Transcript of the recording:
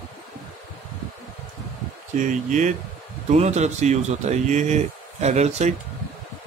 कि ये दोनों तरफ से यूज़ होता है। ये है एडल्ट साइड।